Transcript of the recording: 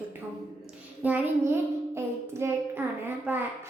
കേട്ടോ. ഞാനിനി എയ്ത്തിലേക്കാണ്. അപ്പം.